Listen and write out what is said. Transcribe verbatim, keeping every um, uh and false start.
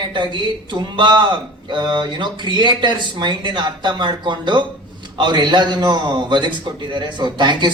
ಆಗಿ ತುಂಬಾ YONO creators mind ಅರ್ಥ ಮಾಡ್ಕೊಂಡು ಅವ್ರೆಲ್ಲದನ್ನು ಒದಗಿಸ್ಕೊಟ್ಟಿದ್ದಾರೆ. So thank you.